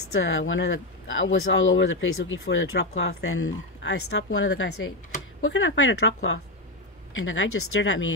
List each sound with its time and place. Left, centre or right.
0.1 s speech: left